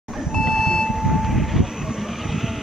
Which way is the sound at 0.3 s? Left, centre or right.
Centre.